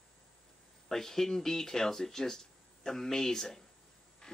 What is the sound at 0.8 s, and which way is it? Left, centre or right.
Speech, centre.